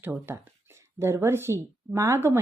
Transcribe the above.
होतात. दरवर्षी माघ.